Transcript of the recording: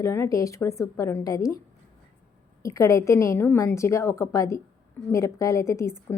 Taste కూడా super ఉంటుంది. ఇక్కడైతే నేను మంచిగా ఒక 10 మిరపకాయలు అయితే తీసుకున్నాను.